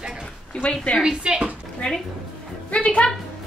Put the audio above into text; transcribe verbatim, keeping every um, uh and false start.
You wait there. Ruby, sit. Ready? Ruby, come.